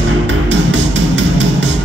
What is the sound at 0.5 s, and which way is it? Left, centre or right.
Music, right.